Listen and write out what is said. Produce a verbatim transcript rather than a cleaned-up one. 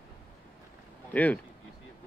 Dude.